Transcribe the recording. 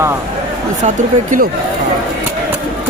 7 रुपये किलो.